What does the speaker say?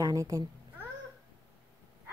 Jonathan.